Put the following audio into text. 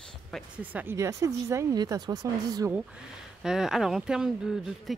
Ouais, c'est ça. Il est assez design, il est à 70 €. Alors, en termes de